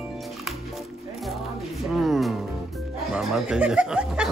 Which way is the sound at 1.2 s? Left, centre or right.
Centre.